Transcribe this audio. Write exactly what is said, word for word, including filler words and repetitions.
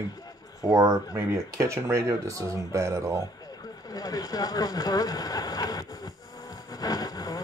For maybe a kitchen radio, this isn't bad at all.